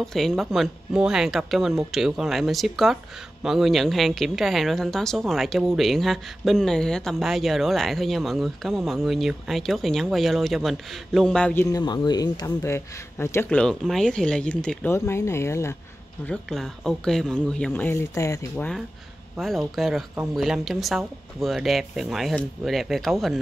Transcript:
Thì inbox mình, mua hàng cọc cho mình 1 triệu, còn lại mình ship code. Mọi người nhận hàng, kiểm tra hàng rồi thanh toán số còn lại cho bưu điện ha. Pin này thì tầm 3 giờ đổ lại thôi nha mọi người. Cảm ơn mọi người nhiều. Ai chốt thì nhắn qua Zalo cho mình. Luôn bao zin nên mọi người yên tâm về chất lượng. Máy thì là zin tuyệt đối, máy này là rất là ok mọi người. Dòng Elite thì quá quá là ok rồi. Con 15.6 vừa đẹp về ngoại hình, vừa đẹp về cấu hình.